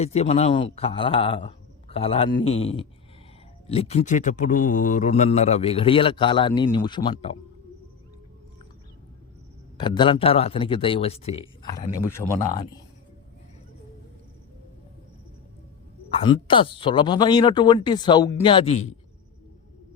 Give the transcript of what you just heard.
అయితే మనం కాలాన్ని లెక్కించేటప్పుడు 2.5 విఘడియల కాలాన్ని నిమిషం అంటాం. పెద్దలంటారు అతనికి దయ వస్తే అర నిమిషమునా అని. అంత సులభమైనటువంటి సంజ్ఞ అది.